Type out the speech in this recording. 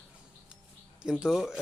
কিন্তু।